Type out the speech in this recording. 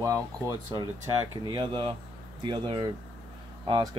Wild Caught started attacking the other Oscar.